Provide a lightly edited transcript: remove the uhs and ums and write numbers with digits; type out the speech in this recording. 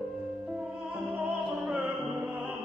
Votre.